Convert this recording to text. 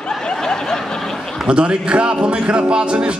Mă doare capul, nu-i crăpață nici.